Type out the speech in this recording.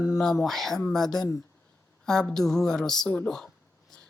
মুহাম্মাদান আবদুহু ওয়া রাসূলুহু।